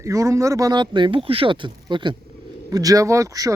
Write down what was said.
Yorumları bana atmayın. Bu kuşu atın. Bakın. Bu cevval kuşu.